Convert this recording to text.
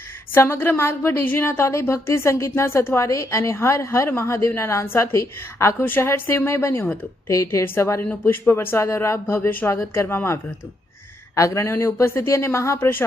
સમગ્ર માર્ગ પર ડીજેના તાલે, ભક્તિ સંગીતના સથવારે અને હર હર મહાદેવના નાદ સાથે આખું શહેર શિવમય બન્યું હતું. ઠેર ઠેર સવારીનું પુષ્પ વર્ષા દ્વારા ભવ્ય સ્વાગત કરવામાં આવ્યું હતું. અગ્રણીઓની ઉપસ્થિતિ અને મહાપ્રસાદ.